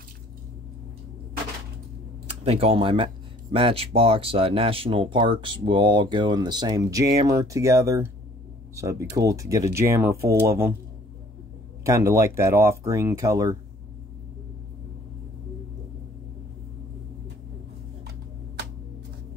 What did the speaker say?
I think all my Matchbox national parks will all go in the same jammer together. So it'd be cool to get a jammer full of them. Kind of like that off green color.